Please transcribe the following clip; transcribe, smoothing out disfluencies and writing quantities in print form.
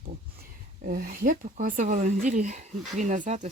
Я показувала неділі дві назад.